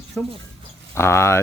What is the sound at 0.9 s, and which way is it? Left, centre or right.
Speech, left.